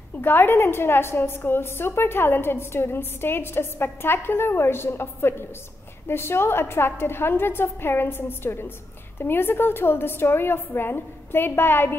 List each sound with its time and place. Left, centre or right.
0.2 s a woman's voice: left